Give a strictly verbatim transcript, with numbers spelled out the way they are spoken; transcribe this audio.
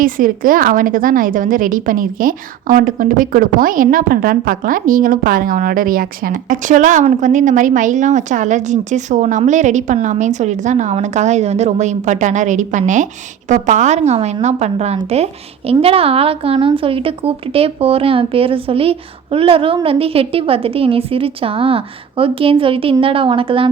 இருக்குது. அவனுக்கு தான் நான் இதை வந்து ரெடி பண்ணியிருக்கேன். அவன்கிட்ட கொண்டு போய் கொடுப்போம். என்ன பண்ணுறான்னு பார்க்கலாம். நீங்களும் பாருங்கள் அவனோட ரியாக்ஷனை. ஆக்சுவலாக அவனுக்கு வந்து இந்த மாதிரி மயிலெலாம் வச்சு அலர்ஜி இருந்துச்சு. ஸோ நம்மளே ரெடி பண்ணலாமேன்னு சொல்லிட்டு தான் நான் அவனுக்காக இதை வந்து ரொம்ப இம்பார்ட்டண்ட்டாக ரெடி பண்ணேன். இப்போ பாருங்கள் அவன் என்ன பண்ணுறான்ட்டு. எங்கடா ஆளை காணோன்னு சொல்லிட்டு கூப்பிட்டுட்டே போகிறேன் அவன் பேரை சொல்லி. உள்ள ரூம்லேருந்து எட்டி பார்த்துட்டு என்னை சிரித்தான். ஓகேன்னு சொல்லிட்டு இந்தாடா உனக்கு தான்.